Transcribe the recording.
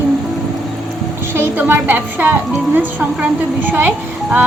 সেই তোমার ব্যবসা বিজনেস সংক্রান্ত বিষয়ে।